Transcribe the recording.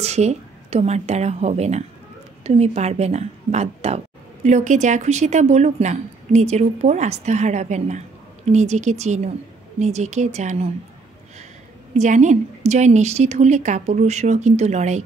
তোমার দ্বারা হবে না, তুমি পারবে না, বাদ দাও। লোকে যা খুশি তা বলুক না, নিজের উপর আস্থা হারাবেন না। নিজেকে চিনুন, নিজেকে জানুন। জানেন, জয় নিশ্চিত হলে কাপুরুষরাও কিন্তু লড়াই।